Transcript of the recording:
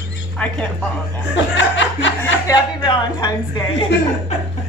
I can't follow that. Happy Valentine's Day.